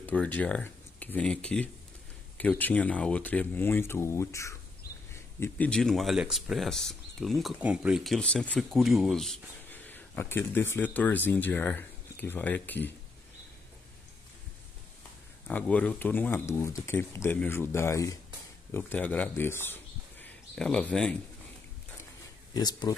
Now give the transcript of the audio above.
De ar que vem aqui, que eu tinha na outra e é muito útil. E pedi no AliExpress, que eu nunca comprei aquilo, sempre fui curioso. Aquele defletorzinho de ar que vai aqui. Agora eu tô numa dúvida, quem puder me ajudar aí, eu te agradeço. Ela vem esse